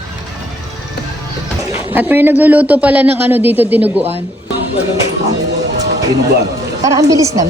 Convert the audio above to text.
At may nagluluto pala ng ano dito, dinuguan. Dinuguan. Parang ang bilis naman.